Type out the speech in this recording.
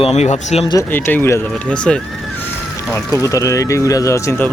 আমি ভাবছিলাম যে এইটাই উড়ে যাবে, ঠিক আছে, আমার কবুতরের এইটাই উড়ে যাওয়ার চিন্তা।